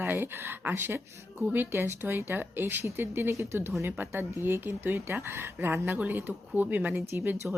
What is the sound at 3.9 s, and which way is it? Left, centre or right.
Speech, right.